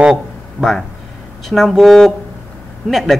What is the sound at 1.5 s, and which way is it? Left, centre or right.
Speech, centre.